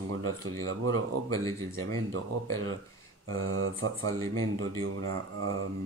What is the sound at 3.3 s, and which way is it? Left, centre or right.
Speech, right.